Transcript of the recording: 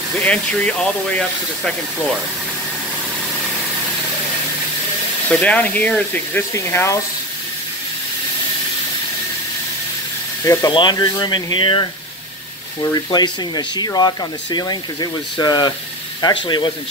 The entry all the way up to the second floor. So down here is the existing house. We got the laundry room in here. We're replacing the sheetrock on the ceiling because it was, actually it wasn't.